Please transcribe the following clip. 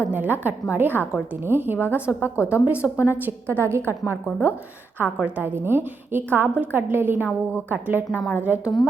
ಅದನ್ನೆಲ್ಲ ಕಟ್ ಮಾಡಿ ಹಾಕ್ಕೊಳ್ತೀನಿ. ಇವಾಗ ಸ್ವಲ್ಪ ಕೊತ್ತಂಬರಿ ಸೊಪ್ಪನ್ನು ಚಿಕ್ಕದಾಗಿ ಕಟ್ ಮಾಡಿಕೊಂಡು ಹಾಕ್ಕೊಳ್ತಾ ಇದ್ದೀನಿ. ಈ ಕಾಬೂಲ್ ಕಡಲೆಲಿ ನಾವು ಕಟ್ಲೆಟ್ನ ಮಾಡಿದ್ರೆ ತುಂಬ.